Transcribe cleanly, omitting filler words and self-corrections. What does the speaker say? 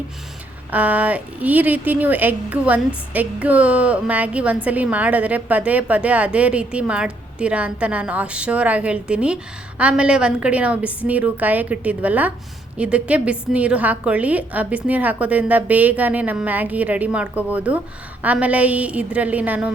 ಈ ರೀತಿ ನೀವು ಎಗ್ ಮ್ಯಾಗಿ ಒಂದ್ಸಲಿ ಮಾಡಿದ್ರೆ ಪದೇ ಪದೇ ಅದೇ ರೀತಿ ಮಾಡ್ತೀರಾ ಅಂತ ನಾನು ಶ್ಯೂರಾಗಿ ಹೇಳ್ತೀನಿ. ಆಮೇಲೆ ಒಂದು ಕಡೆ ನಾವು ಬಿಸಿನೀರು ಕಾಯಕ್ಕೆ ಇಟ್ಟಿದ್ವಲ್ಲ, ಇದಕ್ಕೆ ಬಿಸಿನೀರು ಹಾಕ್ಕೊಳ್ಳಿ. ಬಿಸಿನೀರು ಹಾಕೋದ್ರಿಂದ ಬೇಗನೆ ನಮ್ಮ ಮ್ಯಾಗಿ ರೆಡಿ ಮಾಡ್ಕೋಬೋದು. ಆಮೇಲೆ ಇದರಲ್ಲಿ ನಾನು.